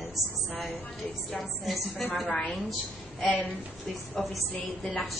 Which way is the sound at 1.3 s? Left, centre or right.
Centre.